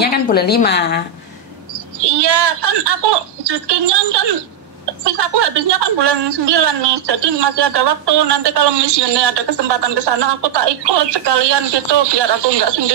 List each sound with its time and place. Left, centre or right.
0.0 s a woman's voice: centre
2.0 s a woman's voice: right